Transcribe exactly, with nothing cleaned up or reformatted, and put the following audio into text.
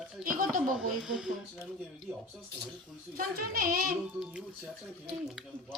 이것도 먹어, 이것도. 지나는 계획이 없었음을 볼 수 있습니다. 천천히. 물론 그 이후 지하철 계획 변경과.